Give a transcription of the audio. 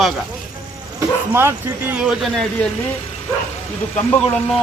Smart city ಯೋಜನೆ ಅಡಿಯಲ್ಲಿ ಇದು ಕಂಬಗಳನ್ನು.